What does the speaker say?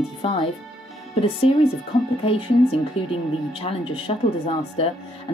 But a series of complications, including the Challenger shuttle disaster and